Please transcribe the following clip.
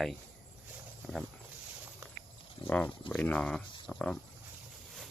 นะครับ แล้วก็ใบหนอแล้วก็